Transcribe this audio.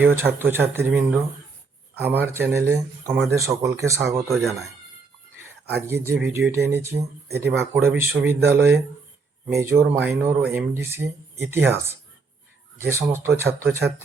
প্রিয় ছাত্রছাত্রীবৃন্দ, আমার চ্যানেলে তোমাদের সকলকে স্বাগত জানাই। আজকের যে ভিডিওটি এনেছি, এটি বাঁকুড়া বিশ্ববিদ্যালয়ের মেজর, মাইনর ও এমডিসি ইতিহাস, যে সমস্ত ছাত্রছাত্রী।